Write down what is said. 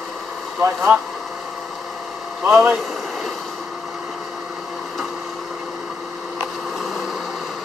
Straighten her up. Slowly.